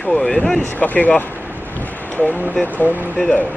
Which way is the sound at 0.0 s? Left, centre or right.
Centre.